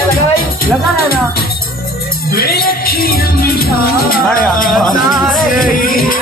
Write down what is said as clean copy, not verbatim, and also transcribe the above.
लगा ना।